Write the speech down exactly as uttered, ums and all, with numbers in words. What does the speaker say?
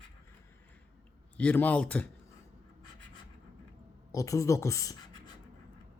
yirmi altı, otuz dokuz.